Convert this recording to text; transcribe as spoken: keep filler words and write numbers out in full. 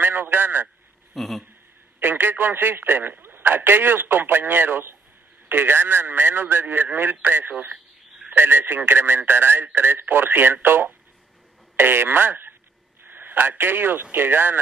Menos ganan. Uh-huh. ¿En qué consisten? Aquellos compañeros que ganan menos de diez mil pesos, se les incrementará el tres por ciento eh, más. Aquellos que ganan